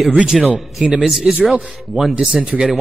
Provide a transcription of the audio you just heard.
Original kingdom is Israel. One disintegrated.